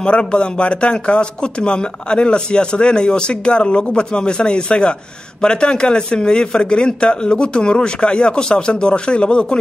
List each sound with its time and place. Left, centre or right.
0.0 s a man's voice: left